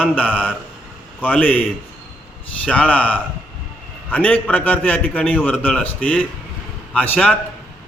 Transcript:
दुकानदार, कॉलेज, शाळा, अनेक प्रकारचे या ठिकाणी वर्दळ असते. अशात.